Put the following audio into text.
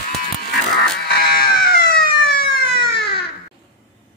(no speech)